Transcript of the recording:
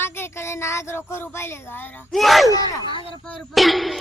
దగ్గర ఇక్కడ నా దగ్గర ఒక్క రూపాయి లేదు కాదురా. నా దగ్గర 10 రూపాయలు.